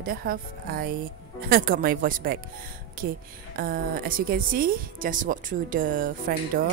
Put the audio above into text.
Other half, I got my voice back. Okay, as you can see, just walk through the front door.